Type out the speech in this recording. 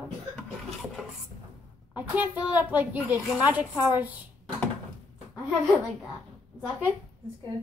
I can't fill it up like you did. Your magic powers. I have it like that. Is that good? That's good.